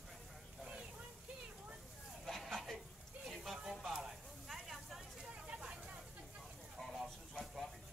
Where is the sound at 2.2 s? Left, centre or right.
Centre.